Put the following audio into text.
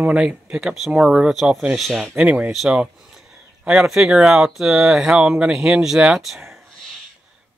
When I pick up some more rivets, I'll finish that. Anyway, so I got to figure out how I'm going to hinge that.